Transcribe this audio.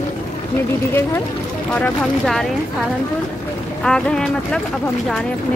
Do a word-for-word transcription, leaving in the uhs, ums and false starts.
अपनी दीदी के घर और अब हम जा रहे हैं सहारनपुर। आ गए हैं मतलब, अब हम जा रहे हैं अपने।